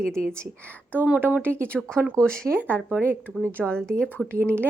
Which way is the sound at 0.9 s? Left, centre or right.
Right.